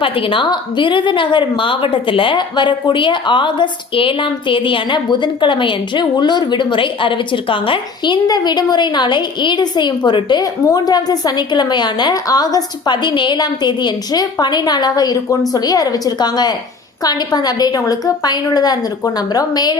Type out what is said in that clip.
பார்த்தீங்கன்னா விருதுநகர் மாவட்டத்தில் வரக்கூடிய ஆகஸ்ட் 7ஆம் தேதியான புதன்கிழமை அன்று உள்ளூர் விடுமுறை அறிவிச்சிருக்காங்க. இந்த விடுமுறை நாளை ஈடு செய்யும் பொருட்டு மூன்றாவது சனிக்கிழமையான ஆகஸ்ட் 17ஆம் தேதி அன்று பணி நாளாக இருக்கும்னு சொல்லி அறிவிச்சிருக்காங்க. கண்டிப்பாக அந்த அப்டேட் உங்களுக்கு பயனுள்ளதாக இருந்திருக்கும் நம்புறோம். மேலும்.